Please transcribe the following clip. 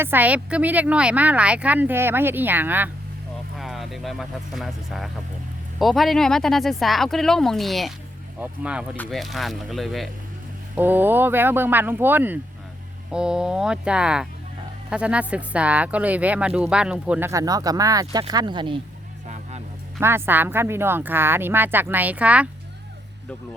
ใส่ก็มีเด็กน้อยมาหลายขั้นแท้มาเฮ็ดอีหยังอ่ะ อ๋อพาเด็กน้อยมาทัศนศึกษาครับผม โอ้พาเด็กน้อยมาทัศนศึกษาเอาก็ได้ลงหม่องนี้ อ๋อมาพอดีแวะผ่านมันก็เลยแวะ โอ้แวะมาเบิ่งบ้านลุงพล อ่า โอ้จ้าทัศนศึกษาก็เลยแวะมาดูบ้านลุงพลนะคะเนาะกับมาจักขั้นค่ะนี่ 3,000ครับผม มาสามขั้นพี่น้องขานี่มาจากไหนคะ ดบหลว